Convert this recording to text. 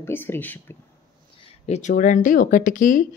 Rupees free shipping. ఇది చూడండి, ఒకటికి.